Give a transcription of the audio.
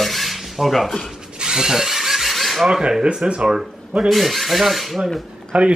Oh gosh. Okay. Okay, this is hard. Look at you. I got, like, how do you